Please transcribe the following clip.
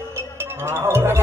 เอาละ